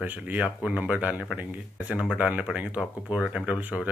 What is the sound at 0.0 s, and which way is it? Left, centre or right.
Speech, right.